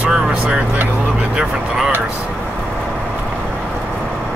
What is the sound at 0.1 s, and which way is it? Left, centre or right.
Vehicle, centre.